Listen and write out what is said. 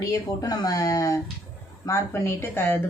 அப்படியே போட்டு நம்ம மார்க் பண்ணிவிட்டு இது.